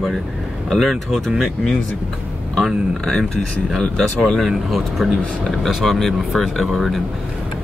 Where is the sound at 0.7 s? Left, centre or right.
Centre.